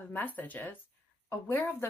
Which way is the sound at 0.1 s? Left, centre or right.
Left.